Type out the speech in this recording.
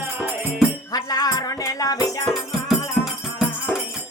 అట్లా రెండేళ్ళ బిడ్డ.